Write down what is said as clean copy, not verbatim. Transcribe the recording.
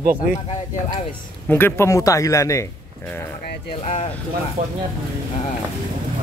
Apa kuwi? Sama kayak CLA wis. Mungkin pemutahilane. Sama kayak CLA cuma Cuman potnya di. Heeh.